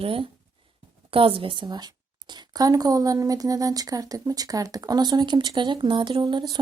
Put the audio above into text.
Gazvesi var. Kaynukaoğullarını Medine'den çıkarttık mı? Çıkarttık. Ondan sonra kim çıkacak? Nadiroğulları.